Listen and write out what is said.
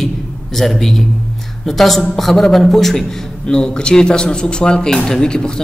ضربیږي. نو تاسو په خبره باندې پوه شئ. نو که چیرې تاسو نو څوک سوال کوي، انټرویو کې پوښتنه.